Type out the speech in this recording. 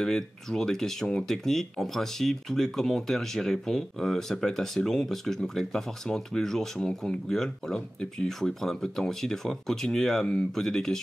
Avez toujours des questions techniques. En principe, tous les commentaires, j'y réponds. Ça peut être assez long parce que je me connecte pas forcément tous les jours sur mon compte Google. Voilà. Et puis, il faut y prendre un peu de temps aussi des fois. Continuez à me poser des questions.